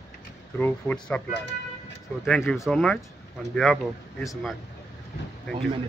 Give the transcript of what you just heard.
through food supply. So thank you so much on behalf of ICMART. Thank you.